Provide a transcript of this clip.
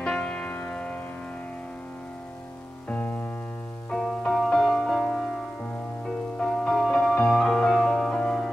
(no speech)